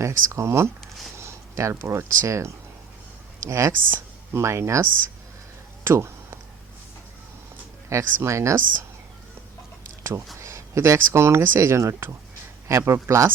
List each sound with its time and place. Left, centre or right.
0.0 s speech: right
0.8 s a sound: centre
1.1 s speech: right
3.7 s speech: right
7.9 s speech: right
10.0 s speech: right